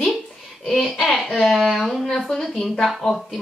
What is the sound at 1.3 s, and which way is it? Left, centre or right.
Speech, centre.